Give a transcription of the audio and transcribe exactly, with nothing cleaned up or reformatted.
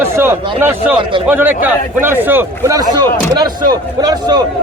পনেরোশো পনেরোশো পনেরো টাকা, পনেরোশো, পনেরোশো, পনেরোশো, পনেরোশো।